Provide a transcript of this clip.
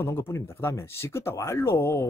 놓은 것 뿐입니다. 그 다음에 시끄다 왈로.